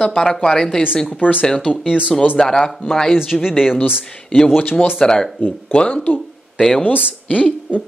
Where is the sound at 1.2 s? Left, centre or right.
Left.